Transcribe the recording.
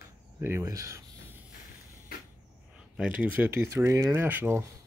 Anyways, 1953 International.